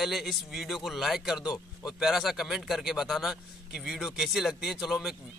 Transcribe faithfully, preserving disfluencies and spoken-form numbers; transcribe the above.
पहले इस वीडियो को लाइक कर दो और प्यारा सा कमेंट करके बताना कि वीडियो कैसी लगती है। चलो मैं।